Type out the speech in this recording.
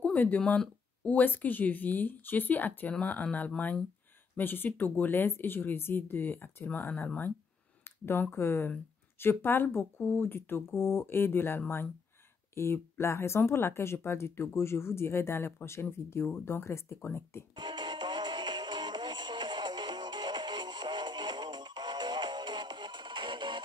Beaucoup me demandent où est-ce que je vis. Je suis actuellement en Allemagne, mais je suis togolaise et je réside actuellement en Allemagne. Donc, je parle beaucoup du Togo et de l'Allemagne. Et la raison pour laquelle je parle du Togo, je vous dirai dans les prochaines vidéos. Donc, restez connectés.